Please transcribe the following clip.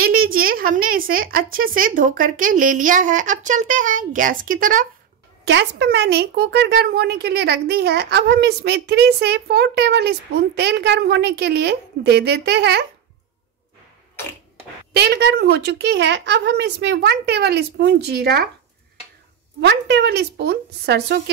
ये लीजिए, हमने इसे अच्छे से धो करके ले लिया है। अब चलते हैं गैस की तरफ। गैस पे मैंने कुकर गर्म होने के लिए रख दी है। अब हम इसमें 3 से 4 टेबल स्पून तेल गर्म होने के लिए दे देते हैं। तेल गर्म हो चुकी है। अब हम इसमें 1 टेबल स्पून जीरा, 1 टेबल स्पून सरसों के।